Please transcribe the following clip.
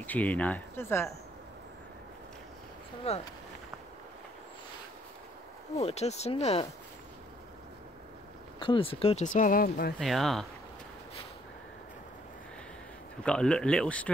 You know. Does it? Let's have a look. Oh, it does, doesn't it? Colours are good as well, aren't they? They are. So we've got a little stream.